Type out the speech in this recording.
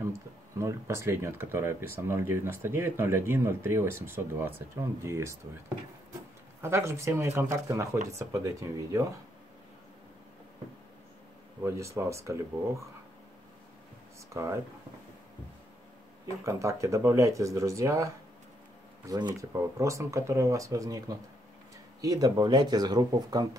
0, последний, от которой описан, 099 01 03 820. Он действует. А также все мои контакты находятся под этим видео. Владислав Скалибог, Skype и ВКонтакте. Добавляйтесь, друзья, звоните по вопросам, которые у вас возникнут. И добавляйтесь в группу ВКонтакте.